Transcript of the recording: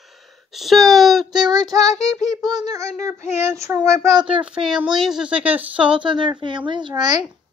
So they were attacking people in their underpants to wipe out their families. It's like an assault on their families, right?